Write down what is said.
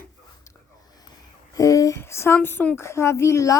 Samsung Havila.